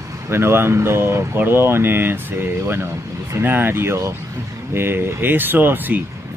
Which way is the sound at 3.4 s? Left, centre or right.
Right.